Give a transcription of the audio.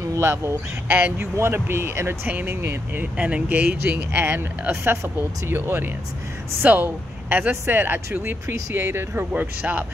Level, and you want to be entertaining and engaging and accessible to your audience. So, as I said, I truly appreciated her workshop.